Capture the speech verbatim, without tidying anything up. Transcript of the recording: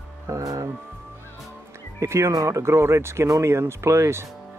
Um, if you know how to grow red skin onions, please.